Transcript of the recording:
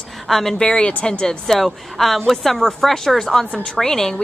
And very attentive. So with some refreshers on some training,